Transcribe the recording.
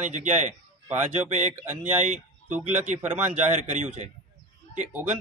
જગ્યાએ ભાજપે એક અન્યાયી તુગલકી ફરમાન જાહેર કર્યું છે કે.